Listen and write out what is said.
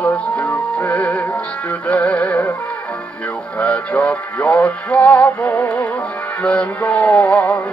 To fix today. You patch up your troubles, then go on.